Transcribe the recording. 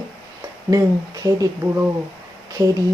1. เครดิตบูโร KD.